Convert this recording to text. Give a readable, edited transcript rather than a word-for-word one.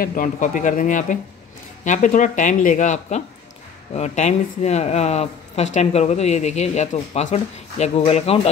Don't copy कर देंगे। यहाँ पे थोड़ा टाइम लेगा आपका, time first time करोगे तो ये देखिए या तो पासवर्ड या गूगल अकाउंट।